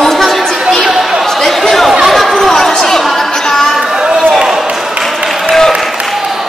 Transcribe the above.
노현진님, 매트 5번 앞으로 와주시기 바랍니다.